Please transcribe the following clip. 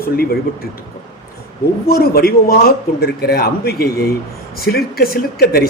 சொல்லி வழிபட்டு இருக்கோம். ஒவ்வொரு வடிவமாக கொண்டிருக்கிற அம்பிகையை சிலிர்க்க சிலிர்க்க.